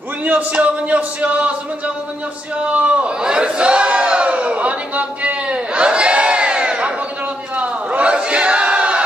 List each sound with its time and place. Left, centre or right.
0.2 s a man's voice: right
2.7 s crowd: right
7.5 s a sound: right